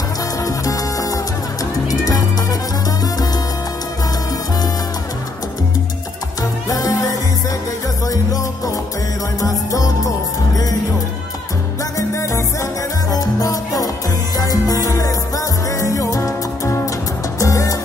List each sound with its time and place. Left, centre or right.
0.4 s music: left
6.7 s music: left
12.2 s salsa music: left
13.1 s music: left